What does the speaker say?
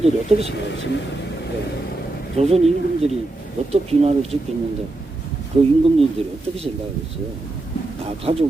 어떻게 생각했습니까? 예. 조선 임금들이 어떻게 빙하를 지켰는데 그 임금님들이 어떻게 생각했어요? 다 가족.